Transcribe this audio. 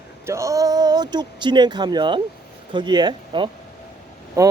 저쪽 진행 가면 거기에.